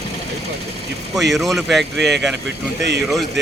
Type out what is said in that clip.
ఇఫ్కో ఎరువుల ఫ్యాక్టరీ కానీ పెట్టుంటే ఈరోజు.